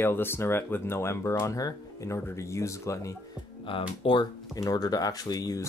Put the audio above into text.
The Snoret with no Ember on her in order to use Gluttony, or in order to actually use